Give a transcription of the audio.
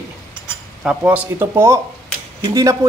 Tapos ito po, hindi na po.